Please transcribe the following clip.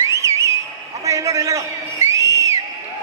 ಅಪ್ಪ, ಇಲ್ಲೋಡು, ಇಲ್ಲೋಡು.